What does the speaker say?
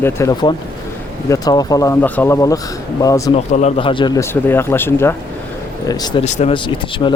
Telefon. Bir de tavaf alanında kalabalık. Bazı noktalarda Hacer-ül Esved'e yaklaşınca ister istemez itişmeler.